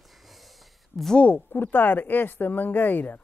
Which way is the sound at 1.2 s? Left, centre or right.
Left.